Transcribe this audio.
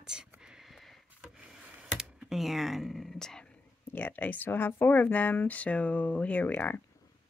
And yet I still have 4 of them, so here we are.